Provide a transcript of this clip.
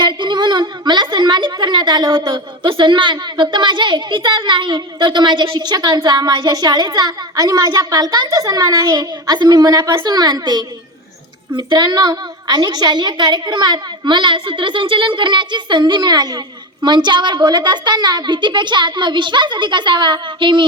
विद्यार्थिनी म्हणून मला सन्मानित करण्यात आलं होतं. तो सन्मान फक्त माझ्या एकटीचाच नाही, तर तो माझ्या शिक्षकांचा, माझ्या शाळेचा आणि माझ्या पालकांचा सन्मान आहे असं मी मनापासून मानते. मित्रांनो, अनेक शालेय कार्यक्रमात मला सूत्रसंचलन करण्याची संधी मिळाली. मंचावर बोलत असताना भीतीपेक्षा आत्मविश्वास अधिक असावा हे मी.